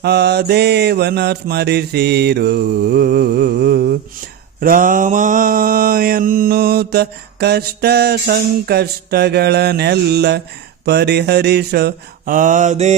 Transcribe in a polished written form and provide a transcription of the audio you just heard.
ಆ ದೇವನ ಸ್ಮರಿಸಿರು. ರಾಮ ಎನ್ನುತ್ತ ಕಷ್ಟ ಸಂಕಷ್ಟಗಳನ್ನೆಲ್ಲ ಪರಿಹರಿಸ ಆ.